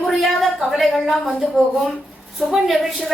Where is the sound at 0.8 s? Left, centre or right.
Centre.